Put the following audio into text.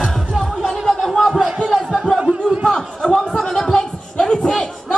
Yɛ wo yɛ ne dɛ me ho abrɛ killers bebree gu New Town. Ɛwɔm sɛ me ne Blinks yɛne te.